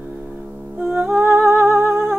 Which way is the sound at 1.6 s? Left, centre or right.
Centre.